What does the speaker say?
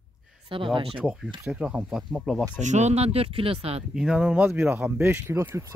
Ya bu Sabah akşam. çok yüksek rakam Fatma abla, bak sen Şu ondan 4 kilo sağdım. İnanılmaz bir rakam. 5 kilo süt.